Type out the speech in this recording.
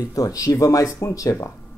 Și vă mai spun ceva.